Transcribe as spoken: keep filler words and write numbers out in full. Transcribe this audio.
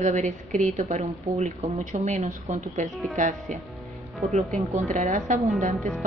Haber escrito para un público, mucho menos con tu perspicacia, por lo que encontrarás abundantes.